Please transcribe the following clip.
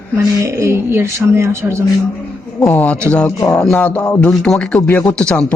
মানে এই ইয়ের সামনে আসার জন্য। ও আচ্ছা, যাক, না যদি তোমাকে কেউ বিয়ে করতে চান।